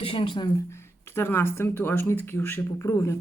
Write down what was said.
2014, tu aż nitki już się popróżnią.